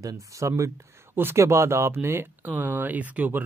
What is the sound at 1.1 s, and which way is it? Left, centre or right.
Speech, right.